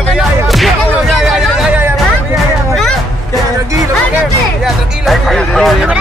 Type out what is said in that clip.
Ya, tranquilo, ya, tranquilo.